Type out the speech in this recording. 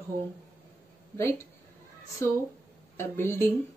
Home, right? So a building.